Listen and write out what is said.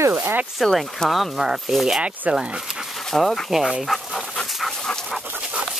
Excellent. Come, Murphy. Excellent. Okay.